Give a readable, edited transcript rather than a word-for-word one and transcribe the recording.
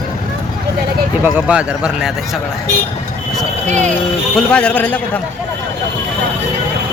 हे बघा, बाजार भरलाय आता हे सगळा. असा फुल बाजार भरलेला का? थांब.